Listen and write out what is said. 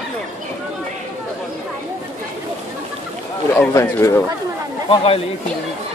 अर्को चाहिन्छ फेरि अब।